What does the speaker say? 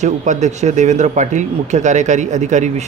उपाध्यक्ष देवेंद्र पाटील, मुख्य कार्यकारी अधिकारी.